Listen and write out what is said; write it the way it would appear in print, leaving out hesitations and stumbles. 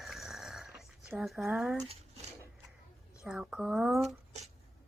제가, 요거.